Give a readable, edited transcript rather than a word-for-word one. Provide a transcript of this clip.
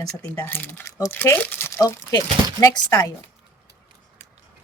Sa tindahan nyo. Okay? Okay. Next tayo.